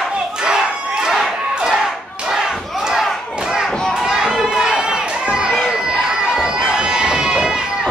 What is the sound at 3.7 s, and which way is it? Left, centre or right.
Children playing, centre.